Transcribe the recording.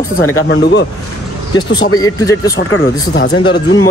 कस्तो छ भने काठमाडौँको त्यस्तो सबै ए टु जेड त्यो सर्टकटहरू त्यस्तो थाहा छैन, तर जुन म।